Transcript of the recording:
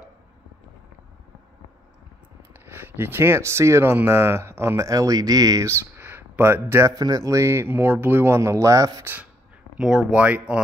You can't see it on the LEDs, but definitely more blue on the left, more white